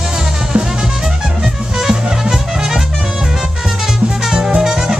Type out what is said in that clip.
(no speech)